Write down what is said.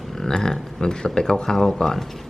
นะฮะมันสเปคคร่าวๆก่อน